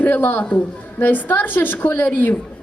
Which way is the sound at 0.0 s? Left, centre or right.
Left.